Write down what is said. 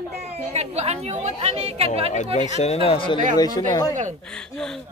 Kadwaan yung what ani, kadwaan Oh, advance na, celebration na. Yung.